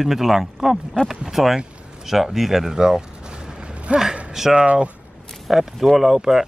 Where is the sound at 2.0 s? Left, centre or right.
Centre; by 4.0 s right.